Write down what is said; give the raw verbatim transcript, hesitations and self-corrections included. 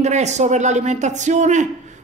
Ingresso per l'alimentazione.